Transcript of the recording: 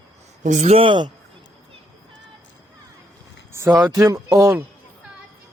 Hızlı. Saatim 10.